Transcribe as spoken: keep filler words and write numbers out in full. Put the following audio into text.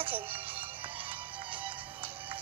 Looking.